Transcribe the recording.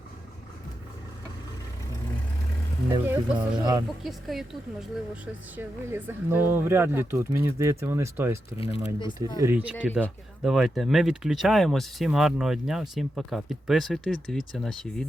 Не Я його посажу і впізнали, гарно. покіскаю тут, можливо, щось ще вилізе. Ну, вряд ли тут. Мені здається, вони з тої сторони мають Десь бути річки. Да. Біля річки, да. Давайте. Ми відключаємось. Всім гарного дня, всім пока. Підписуйтесь, дивіться наші відео.